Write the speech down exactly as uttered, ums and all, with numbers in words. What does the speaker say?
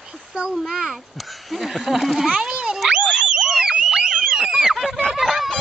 He's so mad. I'm even.